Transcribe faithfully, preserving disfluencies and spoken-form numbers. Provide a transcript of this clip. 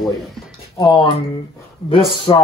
On this side.